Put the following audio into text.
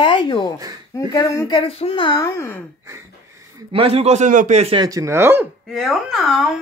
Velho. Não quero isso, não. Mas não gostou do meu presente, não? Eu não.